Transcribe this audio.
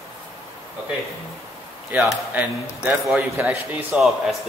Okay, yeah, and therefore you can actually sort of